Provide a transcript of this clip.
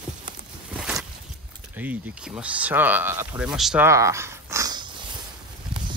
はい、できました。取れました。